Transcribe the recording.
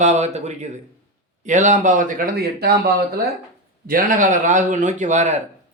பாவகத்தை குறிக்குது. ஏழாம் பாவத்தை கடந்து எட்டாம் பாவத்தில் ஜனனகால ராகுவை நோக்கி வாரார்.